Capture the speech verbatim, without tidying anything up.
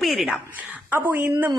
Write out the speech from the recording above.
പേരിടാം. അപ്പോൾ ഇന്ന്.